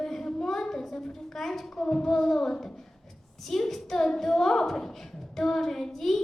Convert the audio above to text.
Бегемота з африканського болота. Всі, хто добрий, хто радіє.